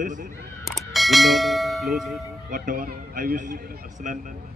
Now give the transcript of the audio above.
This win or lose, whatever. I wish Arsalan.